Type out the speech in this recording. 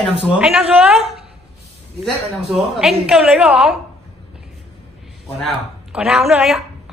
Nằm xuống. Anh nằm xuống. Đi dép anh nằm xuống. Anh cầm lấy quả bóng. Quả nào? Quả nào cũng được anh ạ.